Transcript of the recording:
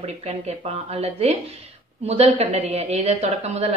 கண்டுபிடிக்கன்னு கேட்பான், அல்லது முதல் கண்டறிய, எதை தொடக்கம் முதல்.